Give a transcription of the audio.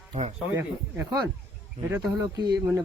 হ্যাঁ। এখন এটা তো হলো কি মানে।